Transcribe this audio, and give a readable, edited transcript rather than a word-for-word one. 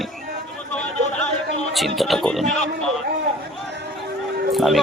চিন্তাটা করুন। আমি।